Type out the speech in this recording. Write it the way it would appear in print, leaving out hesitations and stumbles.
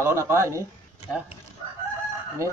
Galon apa ini ya. Ini.